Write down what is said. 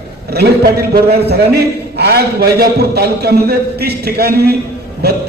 रमेश पाटील बोरनारे सरांनी आज वैजापूर तालुक्यामध्ये 30 ठिकाणी.